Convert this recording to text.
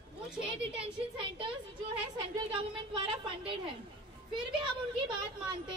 वो 6 detention centres जो है सेंट्रल गवर्नमेंट द्वारा फंडेड है, फिर भी हम उनकी बात मानते।